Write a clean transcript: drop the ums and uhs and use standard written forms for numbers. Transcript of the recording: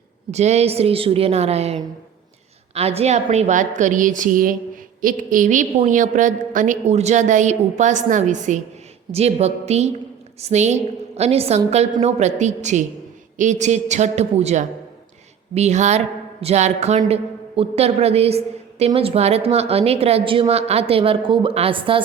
જય શ્રી સૂર્યનારાયણ. આજે આપણે વાત કરીએ છીએ એક એવી પુણ્યપ્રદ અને ઉર્જાદાયી ઉપાસના વિશે જે ભક્તિ, સ્નેહ અને સંકલ્પનો પ્રતીક છે. એ છે છઠ પૂજા. બિહાર, ઝારખંડ, ઉત્તર પ્રદેશ તેમજ ભારતમાં અનેક રાજ્યોમાં આ તહેવાર ખૂબ આસ્થા.